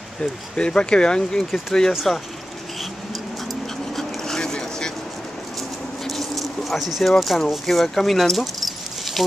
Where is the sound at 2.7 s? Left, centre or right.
Centre.